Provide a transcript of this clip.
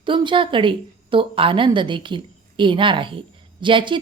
तुमच्याकडे तो आनंद देखील येणार आहे ज्याची.